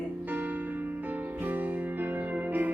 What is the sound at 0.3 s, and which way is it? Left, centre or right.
Music, right.